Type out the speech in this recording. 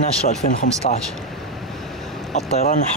10/2015 الطيران.